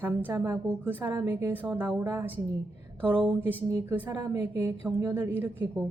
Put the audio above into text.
잠잠하고 그 사람에게서 나오라 하시니 더러운 귀신이 그 사람에게 경련을 일으키고.